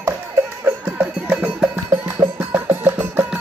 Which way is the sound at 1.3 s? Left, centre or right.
Centre.